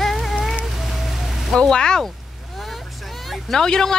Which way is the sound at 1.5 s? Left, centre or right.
Centre.